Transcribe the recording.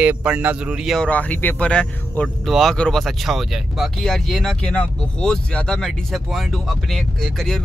पढ़ना ज़रूरी है और आखिरी पेपर है और दुआ करो बस अच्छा हो जाए। बाकी यार ये ना कि ना बहुत ज़्यादा मैं डिसअपॉइंट हूँ अपने करियर।